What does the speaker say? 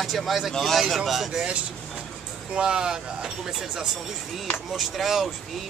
É mais aqui na região sudeste, com a comercialização dos vinhos, mostrar os vinhos.